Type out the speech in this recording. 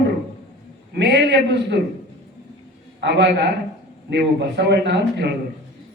ಮೇಲೆ ಎಬ್ಬಿಸಿದ್ರು. ಆವಾಗ ನೀವು ಬಸವಣ್ಣ ಅಂತ ಹೇಳಿದ್ರು.